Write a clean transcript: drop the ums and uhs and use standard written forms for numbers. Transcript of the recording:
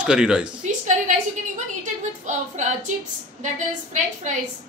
Curry rice. Fish curry rice, you can even eat it with chips, that is French fries.